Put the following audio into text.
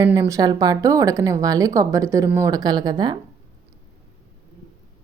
2 నిమిషాల పాటు ఉడకనివ్వాలి. కొబ్బరి తురుము ఉడకాలి కదా.